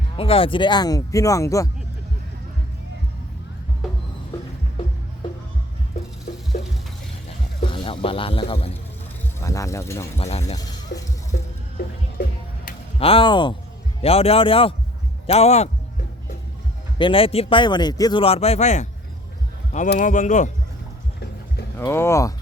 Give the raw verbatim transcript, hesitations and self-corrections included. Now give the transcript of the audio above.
มันก็สิได้อ้างพี่น้องตัว มาแล้ว balance แล้วครับอันนี้ balance แล้วพี่น้อง balance แล้ว เอาเดี๋ยวเดี๋ยวเดี๋ยวเจ้าว่า เป็นไงติดไปวะนี่ติดสุหลอดไปไฟอะ เอาเบิ่งเอาเบิ่งดู โอ้